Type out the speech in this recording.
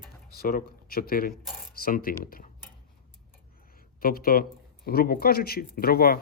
44 сантиметра. Тобто, грубо кажучи, дрова.